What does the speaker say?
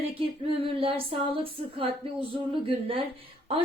Bereketli ömürler, sağlık, sıhhatli, huzurlu günler.